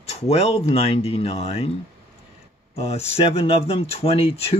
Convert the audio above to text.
$12.99. 7 of them, 22.